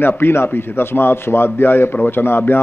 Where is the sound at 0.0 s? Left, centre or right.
Left.